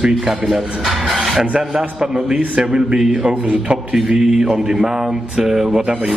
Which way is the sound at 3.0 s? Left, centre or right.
Centre.